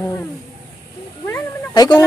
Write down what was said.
Wala naman ako. Ay kung